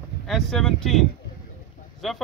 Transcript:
S17. Zafar.